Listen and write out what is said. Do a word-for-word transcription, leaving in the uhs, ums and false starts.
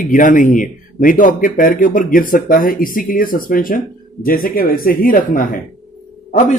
गिरा नहीं है, नहीं तो आपके पैर के ऊपर गिर सकता है। इसी के लिए सस्पेंशन जैसे के वैसे ही रखना है। अब।